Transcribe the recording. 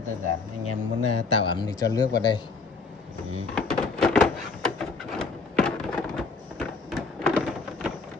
Đơn giản, anh em muốn tạo ẩm thì cho nước vào đây.